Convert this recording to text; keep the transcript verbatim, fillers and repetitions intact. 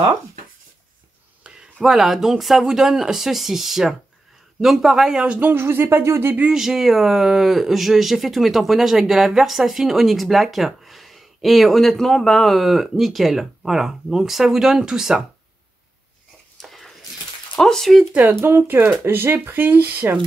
Voilà, donc ça vous donne ceci. Donc pareil, hein, donc je vous ai pas dit au début, j'ai euh, j'ai fait tous mes tamponnages avec de la Versafine Onyx Black. Et honnêtement, ben euh, nickel. Voilà, donc ça vous donne tout ça. Ensuite, donc j'ai pris...